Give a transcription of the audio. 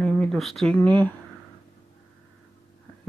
Ми достигне.